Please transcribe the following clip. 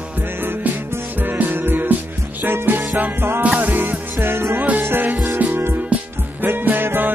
Tevi cēlies, šeit visam pāri ceļos es, bet nevaru.